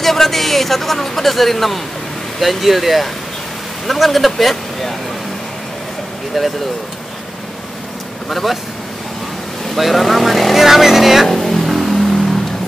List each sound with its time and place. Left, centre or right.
0.0 s speech: centre
8.3 s speech: centre
9.8 s speech: centre
10.5 s speech: centre
11.2 s vehicle: centre
11.6 s vehicle: centre
11.9 s vehicle: centre